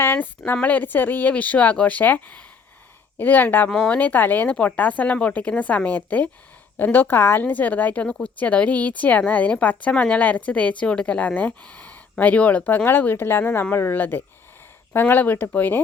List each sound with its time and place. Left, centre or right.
0.0 s a woman's voice: left
3.7 s speech: centre
3.9 s a woman's voice: left